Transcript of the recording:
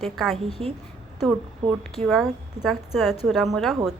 काहीही तुटफूट किंवा तिचा चुरामुरा होत.